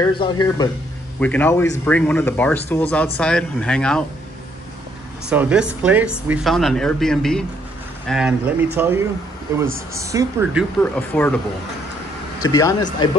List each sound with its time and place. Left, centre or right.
0.0 s speech: centre
5.3 s speech: centre
10.8 s speech: centre
12.4 s speech: centre